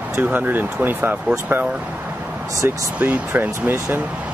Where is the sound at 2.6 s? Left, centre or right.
Right.